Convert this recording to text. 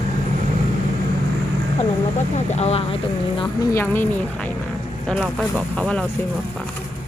ขนมเราก็น่าจะเอาวางไว้ตรงนี้เนาะไม่ยังไม่มีใครมาแล้วเราค่อยบอกเขาว่าเราซื้อมาฝาก